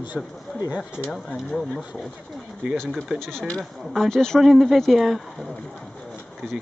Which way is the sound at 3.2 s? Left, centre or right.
Centre.